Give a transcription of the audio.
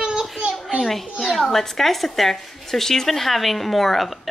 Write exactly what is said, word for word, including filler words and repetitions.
Anyway, yeah, let Sky sit there. So she's been having more of